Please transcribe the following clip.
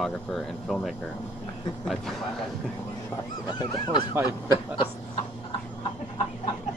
Photographer and filmmaker. I think that was my best.